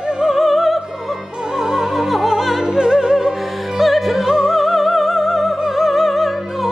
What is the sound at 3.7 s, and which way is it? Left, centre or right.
Opera, centre.